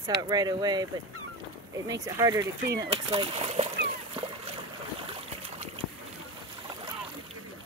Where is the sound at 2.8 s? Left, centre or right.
Right.